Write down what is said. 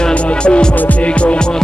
A nigga.